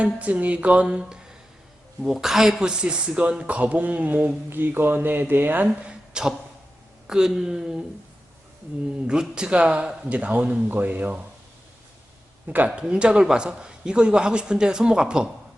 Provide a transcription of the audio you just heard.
측만증이건 뭐 kyphosis건 거북목이건에 대한 접근 루트가 이제 나오는 거예요. 그러니까 동작을 봐서 이거 이거 하고 싶은데 손목 아파.